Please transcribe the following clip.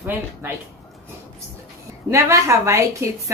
When like never have I kissed.